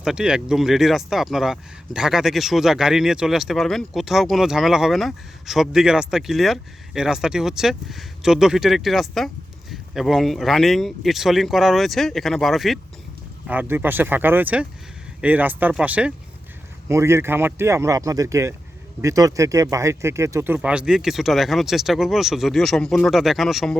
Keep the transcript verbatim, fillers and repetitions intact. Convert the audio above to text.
রাস্তাটি একদম রেডি রাস্তা, আপনারা ঢাকা থেকে সোজা গাড়ি নিয়ে চলে আসতে পারবেন, কোথাও কোনো ঝামেলা হবে না, সব দিকে রাস্তা ক্লিয়ার। এই রাস্তাটি হচ্ছে চোদ্দো ফিটের একটি রাস্তা এবং রানিং ইট সলিং করা রয়েছে, এখানে বারো ফিট আর দুই পাশে ফাঁকা রয়েছে। এই রাস্তার পাশে মুরগির খামারটি আমরা আপনাদেরকে ভিতর থেকে বাহির থেকে চতুর্পাশ দিয়ে কিছুটা দেখানোর চেষ্টা করব, যদিও সম্পূর্ণটা দেখানো সম্ভব।